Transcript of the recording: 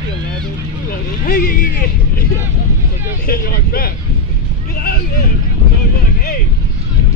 11. Hey, yeah. So 10 yards back. He's like, oh yeah. So you're like, hey.